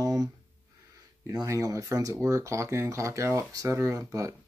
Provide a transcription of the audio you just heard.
Home, you know, hang out with my friends at work, clock in, clock out, etc. But